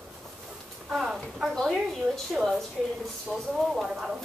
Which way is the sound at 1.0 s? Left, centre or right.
Centre.